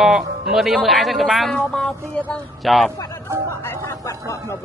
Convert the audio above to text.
មើលនេះមើលអាយសិនក៏បាន មកទៀតណា ចប់។ គាត់អត់បកឲ្យថាគាត់បកមក។